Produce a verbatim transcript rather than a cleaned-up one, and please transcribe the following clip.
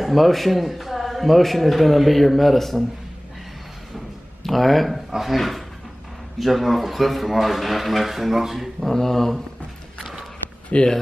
Motion, motion is gonna be your medicine. All right? I think jumping off a cliff tomorrow is enough motion, don't you? I know. Yeah.